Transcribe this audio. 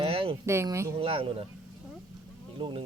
ง แดงไหม ลูกข้างล่างนู่นนะ อีกลูกหนึ่ง